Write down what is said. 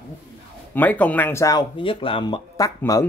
Mấy công năng sau: thứ nhất là tắt mở.